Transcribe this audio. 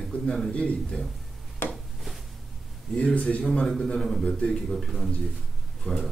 끝내는 일이 있대요. 이 일을 3시간 만에 끝내려면 몇 대의 기가 필요한지 구해라.